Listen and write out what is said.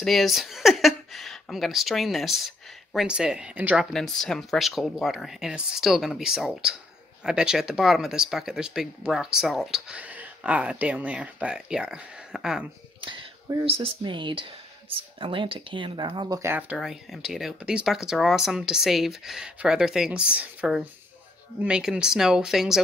It is. I'm going to strain this, rinse it, and drop it in some fresh cold water, and it's still going to be salt. I bet you at the bottom of this bucket there's big rock salt down there. But yeah, where is this made? It's Atlantic Canada. I'll look after I empty it out. But these buckets are awesome to save for other things, for making snow things.